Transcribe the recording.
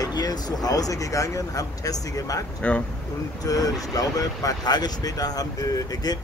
Ihr zu Hause gegangen, haben Teste gemacht. Ja. Und ich glaube, ein paar Tage später haben die Ergebnisse.